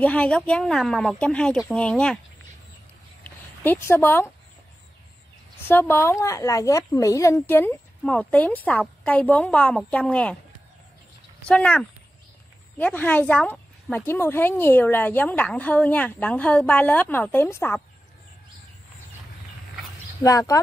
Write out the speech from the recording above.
Hai gốc dáng nằm mà 120.000 nha. Tiếp số 4. Số 4 á, là ghép Mỹ Linh 9 màu tím sọc, cây 4 bo 100.000. Số 5 ghép hai giống mà chiếm ưu thế nhiều là giống Đặng Thư nha. Đặng Thư 3 lớp màu tím sọc. Và có.